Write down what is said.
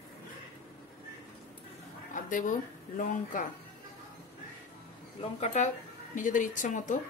আর দেব লঙ্কা। লঙ্কাটা নিজেদের ইচ্ছা মতো।